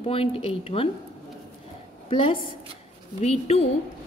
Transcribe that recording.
0.81 plus V2.